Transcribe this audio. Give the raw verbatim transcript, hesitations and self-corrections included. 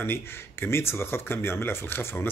يعني كمية صدقات كان بيعملها في الخفا وناس.